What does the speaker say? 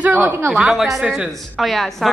These are looking a lot better. If you don't like stitches. Oh yeah, sorry.